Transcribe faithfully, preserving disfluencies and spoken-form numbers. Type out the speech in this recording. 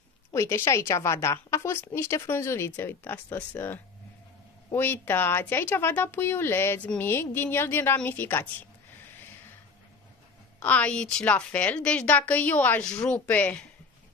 Uite, și aici va da. A fost niște frunzulițe, uite, asta să... Uitați, aici va da puiuleț mic din el, din ramificații. Aici la fel, deci dacă eu aș rupe